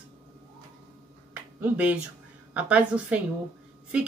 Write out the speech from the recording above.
Um beijo. A paz do Senhor. Fique.